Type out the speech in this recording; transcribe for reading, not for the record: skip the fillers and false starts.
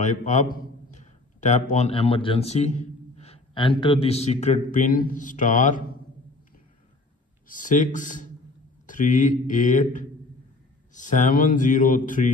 Swipe up, tap on emergency, enter the secret pin *638703.